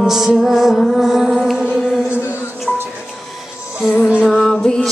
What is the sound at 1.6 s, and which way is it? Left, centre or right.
Chant, centre.